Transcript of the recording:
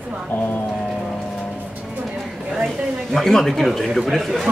まあ、今できる全力ですよ。